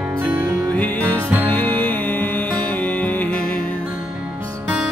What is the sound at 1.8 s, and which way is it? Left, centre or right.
Music, left.